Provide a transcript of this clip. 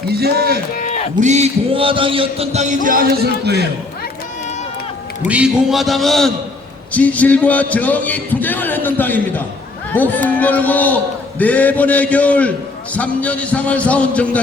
이제 우리 공화당이 어떤 당인지 아셨을 거예요. 우리 공화당은 진실과 정의 투쟁을 했던 당입니다. 목숨 걸고 네 번의 겨울 3년 이상을 싸운 정당.